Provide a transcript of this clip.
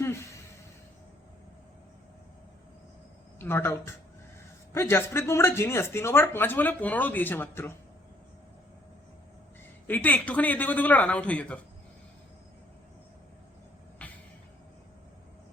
Not out. ভাই, Jasprit Bumrah genius, 3 over 5 বলে 15 দিয়েছে মাত্র। এইটা একটুখানি এদিক ওদিক হলে রান আউট হয়ে যেত।